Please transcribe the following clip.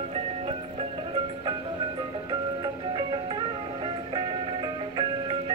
(no speech)